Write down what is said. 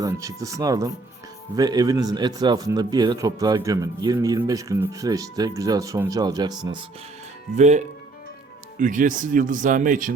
Çıktısını alın ve evinizin etrafında bir yere toprağa gömün. 20-25 günlük süreçte güzel sonucu alacaksınız. Ve ücretsiz yıldızname için